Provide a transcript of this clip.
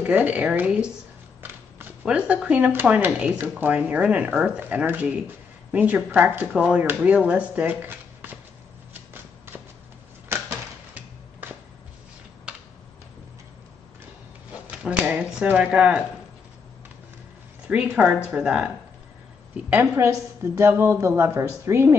Good, Aries. What is the Queen of Coin and Ace of Coin? You're in an earth energy. It means you're practical, you're realistic. Okay, so I got three cards for that. The Empress, the Devil, the Lovers. Three